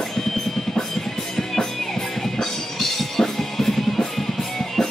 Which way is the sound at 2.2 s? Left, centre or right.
Centre.